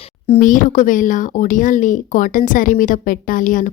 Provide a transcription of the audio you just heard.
మీరు ఒకవేళ ఒడియాల్ని కాటన్ శారీ మీద పెట్టాలి.